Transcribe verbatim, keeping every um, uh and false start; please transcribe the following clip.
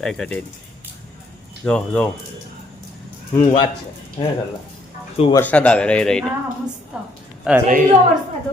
કઈ ઘટે નહીં. જો જો, હું વાત છે હે સલ્લા, શું વરસાદ આવે રહી રહીને. હા, મસ્ત. હા, રહી છેલ્લો વરસાદ.